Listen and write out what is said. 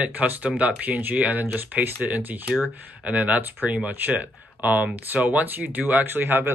Custom.png and then just paste it into here, and then that's pretty much it. So once you do actually have it